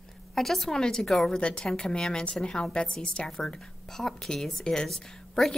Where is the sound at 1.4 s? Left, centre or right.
Centre.